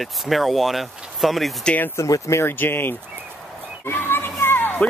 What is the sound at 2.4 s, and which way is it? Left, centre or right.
Speech, left.